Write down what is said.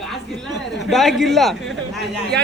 Direct गिल्ला.